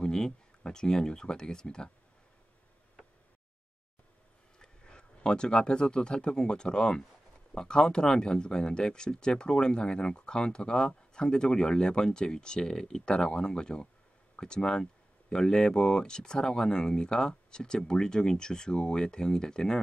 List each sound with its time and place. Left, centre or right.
0.0 s speech: centre
4.6 s speech: centre